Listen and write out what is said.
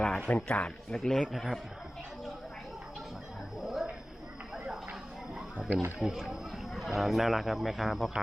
ลาดเป็นกาดเล็กๆนะครับ ก็เป็นที่ น่ารักครับแม่ค้าพ่อค้า